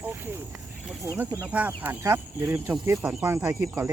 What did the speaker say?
โอเคหมดหูและคุณภาพผ่านครับ อย่าลืมชมคลิปสอนขว้างท้ายคลิปก่อน